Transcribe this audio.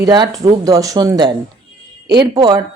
বিরাট রূপ দর্শন দেন। এরপর।